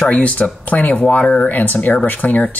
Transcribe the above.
I used plenty of water and some airbrush cleaner.